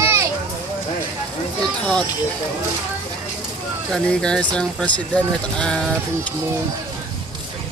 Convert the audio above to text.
គេថតកានេះគេsang presiden វាតាពេញឈ្មោះ។